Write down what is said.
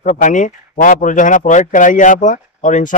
पानी वहाँ पर जो है ना प्रोवाइड कराइए आप। और इंशाअल्लाह।